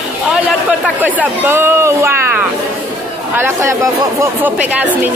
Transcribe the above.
Olha quanta coisa boa! Olha a coisa boa. Vou pegar as meninas.